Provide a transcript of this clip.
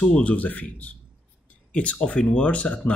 Soles of the feet. It's often worse at night.